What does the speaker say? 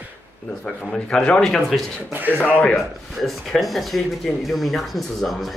Das war grammatikalisch auch nicht ganz richtig. Ist auch egal. Es könnte natürlich mit den Illuminaten zusammenhängen.